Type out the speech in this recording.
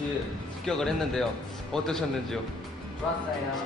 습격을 했는데요. 어떠셨는지요? 좋았어요.